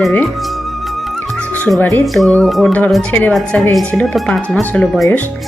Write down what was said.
যাবে শ্বশুরবাড়ি। তো ওর ধরো ছেলে বাচ্চা হয়েছিল, তো 5 মাস হলো বয়স।